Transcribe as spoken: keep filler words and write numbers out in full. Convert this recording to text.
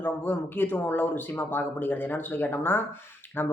ரொம்ப முக்கியத்துவம் உள்ள ஒரு விஷயமா பார்க்கப்படுகிறது. என்னென்னு சொல்லி கேட்டோம்னா, நம்ம.